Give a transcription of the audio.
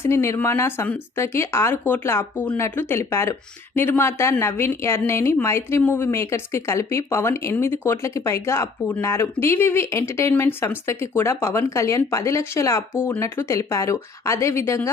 నిర్మాణ సంస్థకి 6 కోట్ల అప్పు ఉన్నట్లు తెలిపారు. నిర్మాత నవీన్ యర్నేని, మైత్రి మూవీ మేకర్స్ కి కలిపి పవన్ 8 కోట్లకి పైగా అప్పు ఉన్నారు. డివివి ఎంటర్టైన్మెంట్ సంస్థకి కూడా పవన్ కళ్యాణ్ 10 లక్షల అప్పు ఉన్నట్లు తెలిపారు. అదేవిధంగా.